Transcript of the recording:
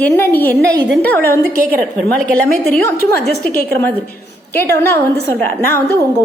என்ன நீ என்ன இதுன்ட்டு அவளை வந்து கேட்கிறார். பெருமாளுக்கு எல்லாமே தெரியும், சும்மா ஜஸ்ட் கேட்குற மாதிரி. கேட்டவுடனே அவ வந்து சொல்றா, நான் வந்து உங்க